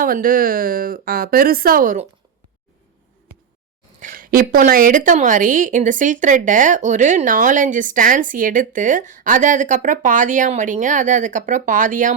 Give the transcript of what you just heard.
வந்து பெருசாக வரும். இப்போ நான் எடுத்த மாதிரி இந்த சில்க் த்ரெட்டை ஒரு 4-5 ஸ்டாண்ட்ஸ் எடுத்து அதை அதுக்கப்புறம் பாதியாக மடிங்க, அதை அதுக்கப்புறம் பாதியாக.